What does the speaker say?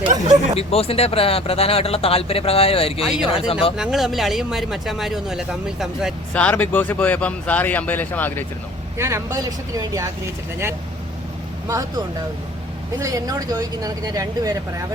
Big ബോസിന്റെ പ്രധാനമായിട്ടുള്ള താല്പര്യപ്രകാരമായിരിക്കും ഇങ്ങനെ അയ്യോ, അത് സംഭവം. ഞങ്ങൾ തമ്മിൽ അളിയന്മാരും മച്ചാന്മാരും ഒന്നുമല്ല തമ്മിൽ സംസാരിച്ചു. സാർ ബിഗ് ബോസിൽ പോയപ്പം സാർ ഈ 50 ലക്ഷം ആഗ്രഹിച്ചിരുന്നു? ഞാൻ 50 ലക്ഷത്തിന് വേണ്ടി ആഗ്രഹിച്ചിട്ടില്ല. ഞാൻ മഹത്വം ഉണ്ടാവില്ല. നിങ്ങൾ എന്നോട് ചോദിക്കുന്ന കണക്ക് ഞാൻ രണ്ടുപേരെ പറയാം. അവർ.